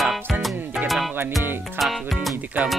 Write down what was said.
Apsan diketrangko gane ka·akode nidikamo.